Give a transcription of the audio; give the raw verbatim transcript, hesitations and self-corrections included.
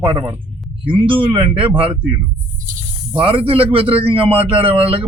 పాట పాడుతుంది. హిందువులు అంటే భారతీయులు. భారతీయులకు వ్యతిరేకంగా మాట్లాడే వాళ్ళకి.